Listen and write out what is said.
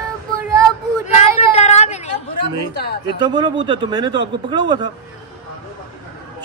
बुरा भूत। मैं तो डरा भी नहीं। नहीं, इतना बुरा भूत है तो मैंने तो आपको पकड़ा हुआ था।